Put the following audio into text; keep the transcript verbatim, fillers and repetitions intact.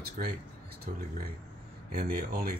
It's great. It's totally great. And the only